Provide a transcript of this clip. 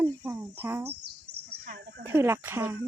ຖ້າຖືກລາຄາ.